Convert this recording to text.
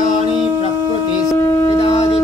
प्रकृति।